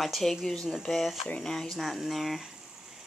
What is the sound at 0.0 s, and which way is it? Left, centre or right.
Speech, centre.